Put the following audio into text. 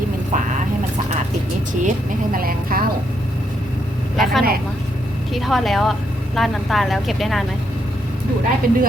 ที่มันฝาให้มันสะอาดปิดมิดชิดไม่ให้แมลงเข้า และขนมอะที่ทอดแล้วอะราดน้ำตาลแล้วเก็บได้นานไหม อยู่ได้เป็นเดือน